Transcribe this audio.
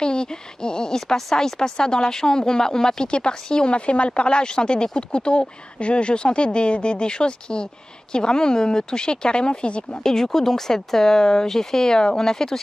Il se passe ça, il se passe ça dans la chambre, on m'a piqué par-ci, on m'a fait mal par là. Je sentais des coups de couteau, je sentais des choses qui vraiment me touchaient carrément physiquement. Et du coup, donc on a fait tout ce